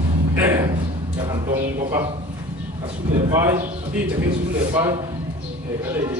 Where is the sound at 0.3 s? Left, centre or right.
Centre.